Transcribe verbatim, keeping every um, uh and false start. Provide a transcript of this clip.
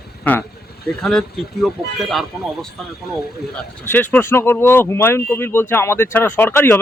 হ্যাঁ। এখানে তৃতীয় পক্ষের আর কোনো অবস্থানের কোনো ইয়ে রাখছে না। শেষ প্রশ্ন করব, হুমায়ুন কবির বলছে আমাদের ছাড়া সরকারই হবে।